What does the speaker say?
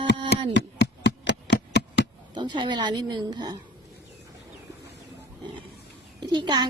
าน ต้องใช้เวลานิดนึงค่ะ วิธีการ